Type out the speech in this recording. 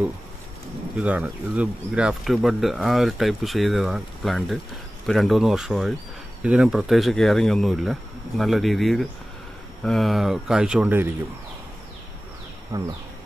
ഇതാണ്. ഇത് graft bud ആ ഒരു ടൈപ്പ് ചെയ്തതാണ് പ്ലാന്റ്. ഇപ്പോൾ 2-3 വർഷമായി. ഇതിനും പ്രത്യേകിച്ച് കെയറിങ് ഒന്നുമില്ല. നല്ല രീതിയിൽ കായ്ച്ചുകൊണ്ടേയിരിക്കും. കണ്ടോ?